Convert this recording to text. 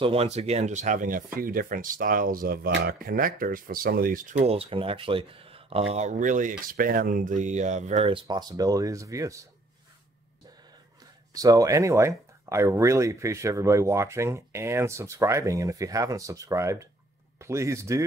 So once again, just having a few different styles of connectors for some of these tools can actually really expand the various possibilities of use. So anyway, I really appreciate everybody watching and subscribing. And if you haven't subscribed, please do.